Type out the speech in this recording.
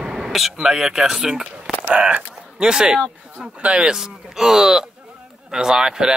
És megérkeztünk. Nyuszi! Davis! Az iPad.